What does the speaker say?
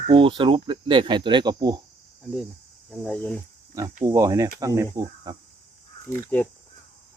ปูสรุปเลขให้ตัวเลขกับปู อันนี้นะยังไงอยู่นี่ อ่ะปูบอกให้แน่ฟังแน่ปูครับ 47